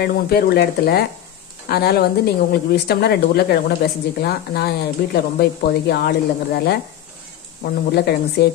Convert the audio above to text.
2-3 பேர் உள்ள இடத்துல. அதனால் வந்து நீங்கள் உங்களுக்கு இஷ்டம்னா 2 உருளைக்கிழங்கு கூட பிசைஞ்சிக்கலாம். நான் வீட்டில் ரொம்ப இப்போதைக்கு ஆள் இல்லைங்கிறதால 1 உருளைக்கிழங்கு.